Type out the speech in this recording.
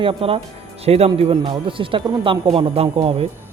আপনারা সেই দাম দিবেন না, ওদের চেষ্টা করবেন দাম কমানোর, দাম কমাবে।